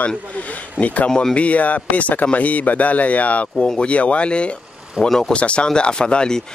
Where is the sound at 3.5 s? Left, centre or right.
Centre.